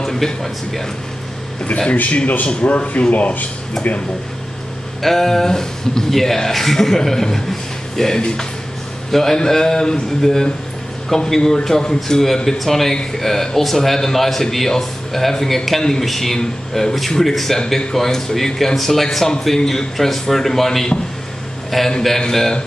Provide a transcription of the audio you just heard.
In bitcoins again. But if the machine doesn't work, you lost the gamble. Yeah. Yeah, indeed. No, and the company we were talking to, Bitonic, also had a nice idea of having a candy machine which would accept Bitcoin. So you can select something, you transfer the money, and then